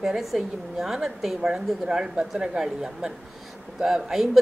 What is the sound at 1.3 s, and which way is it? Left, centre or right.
A woman's voice, centre.